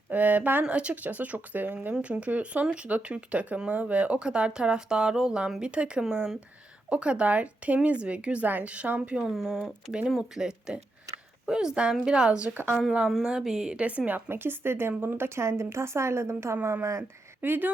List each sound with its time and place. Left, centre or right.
0.1 s speech: right
0.6 s speech: centre
9.3 s speech: centre
11.1 s a sound: right
11.4 s speech: centre
14.3 s speech: right
15.4 s a woman's voice: right
17.0 s speech: right